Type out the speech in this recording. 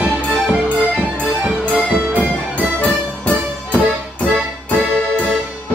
(no speech)